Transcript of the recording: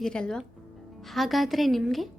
ಇರಲ್ವಾ? ಹಾಗಾದರೆ ನಿಮಗೆ?